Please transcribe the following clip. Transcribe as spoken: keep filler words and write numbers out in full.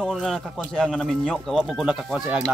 Nga nakakuan siya nga naminyo, kawa po ko nakakuan siya.